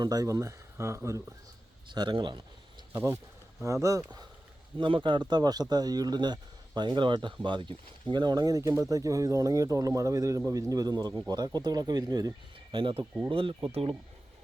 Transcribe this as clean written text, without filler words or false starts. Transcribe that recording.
ഉണ്ടായി വന്ന ആ ഒരു ശരങ്ങളാണ്. അപ്പം അത് നമുക്ക് അടുത്ത വർഷത്തെ ഈൽഡിനെ ഭയങ്കരമായിട്ട് ബാധിക്കും. ഇങ്ങനെ ഉണങ്ങി നിൽക്കുമ്പോഴത്തേക്കും ഇത് ഉണങ്ങിയിട്ടുള്ളൂ, മഴ പെയ്ത് കഴിയുമ്പോൾ വിരിഞ്ഞ് വരും എന്ന് പറയും. കുറേ കൊത്തുകളൊക്കെ വിരിഞ്ഞ് വരും. അതിനകത്ത് കൂടുതൽ കൊത്തുകളും.